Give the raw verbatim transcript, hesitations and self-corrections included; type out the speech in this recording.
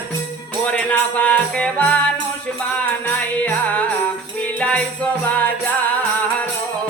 ওরে না পাকে মানুষ বানাইয়া মিলাইছো বাজার।